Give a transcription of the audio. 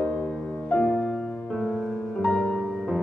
(no speech)